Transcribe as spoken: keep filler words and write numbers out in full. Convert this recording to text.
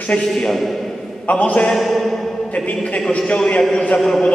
Chrześcijan. A może te piękne kościoły, jak już zaproponowano,